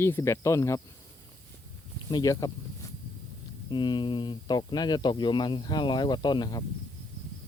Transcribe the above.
21 ต้นครับ ไม่เยอะครับ น่าจะตกอยู่ประมาณ500กว่าต้นนะครับ